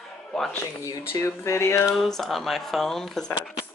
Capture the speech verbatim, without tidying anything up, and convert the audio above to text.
Watching YouTube videos on my phone, 'cause that's